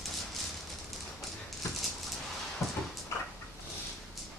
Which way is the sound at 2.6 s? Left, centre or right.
Left.